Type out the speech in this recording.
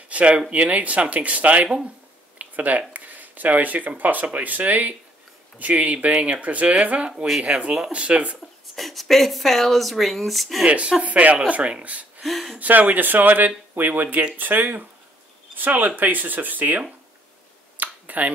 So you need something stable for that. So as you can possibly see, Judy being a preserver, we have lots of spare Fowler's rings. Yes, Fowler's rings. So we decided we would get two solid pieces of steel. Came